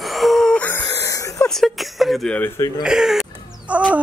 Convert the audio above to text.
That's okay. I can do anything, bro.